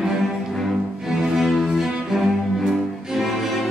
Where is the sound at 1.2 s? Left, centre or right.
Centre.